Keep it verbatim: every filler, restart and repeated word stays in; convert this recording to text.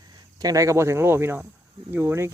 จังใดก็บ่ถึงโลพี่น้องอยู่ใน